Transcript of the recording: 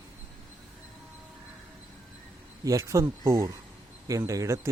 யஷ்வந்த்பூர் என்ற இடத்தில்.